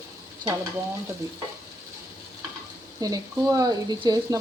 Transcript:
చాలా బాగుంటుంది. నేను ఎక్కువ ఇది చేసిన.